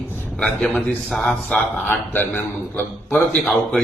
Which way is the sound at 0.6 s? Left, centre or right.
Centre.